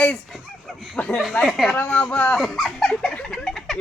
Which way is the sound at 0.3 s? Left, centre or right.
Centre.